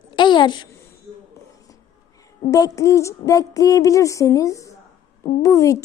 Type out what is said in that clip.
Eğer bekleyebilirseniz bu video.